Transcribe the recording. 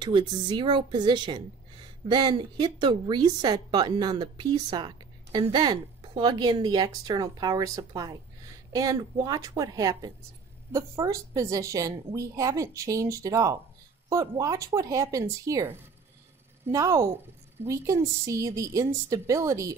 To its zero position, then hit the reset button on the PSoC, and then plug in the external power supply, and watch what happens. The first position we haven't changed at all, but watch what happens here. Now we can see the instability.